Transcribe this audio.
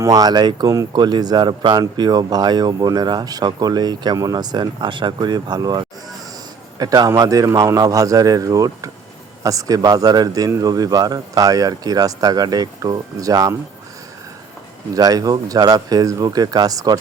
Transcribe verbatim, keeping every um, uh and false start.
আলাইকুম কলিজার প্রাণপ্রিয় ভাই ও বোনেরা, সকলেই কেমন আছেন? আশা করি ভালো আছেন। এটা আমাদের মাওনা বাজারের রুট। আজকে বাজারের দিন রবিবার, তাই আর কি রাস্তাঘাটে একটু জাম। যাই হোক, যারা ফেসবুকে কাজ।